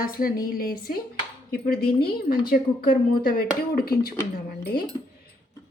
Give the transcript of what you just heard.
గ్లాసులో నీళ్ళు వేసి ఇప్పుడు దీన్ని మంచిగా కుక్కర్ మూత పెట్టి ఉడికించుకుందామండి.